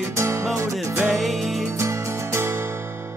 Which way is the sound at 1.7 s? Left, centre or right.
Right.